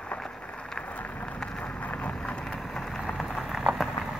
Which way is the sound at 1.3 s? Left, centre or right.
Centre.